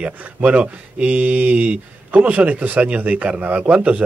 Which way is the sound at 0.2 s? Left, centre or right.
Right.